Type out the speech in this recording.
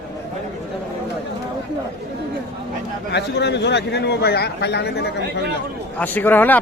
80 করে আমি জোড়া কিনে নেবো ভাই, পাইলে আনে দেন। 80 করে হলে।